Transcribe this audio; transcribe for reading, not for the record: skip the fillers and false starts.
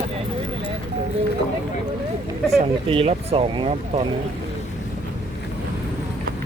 สั่งตีรับสองครับตอนนี้